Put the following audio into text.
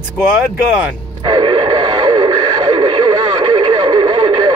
Squad gone. Hey, but sure, I'll take care of Big Mama. Tell.